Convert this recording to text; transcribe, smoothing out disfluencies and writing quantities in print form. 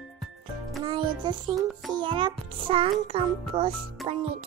நான் எது சின்சியராக சாங் கம்போஸ் பண்ணிட்டு.